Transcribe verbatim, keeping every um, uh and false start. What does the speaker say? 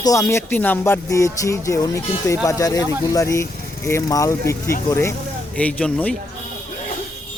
তো আমি একটি নাম্বার দিয়েছি যে উনি কিন্তু এই বাজারে রেগুলারই এ মাল বিক্রি করে, এই জন্যই।